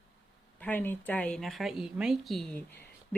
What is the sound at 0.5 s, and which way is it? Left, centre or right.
Speech, centre.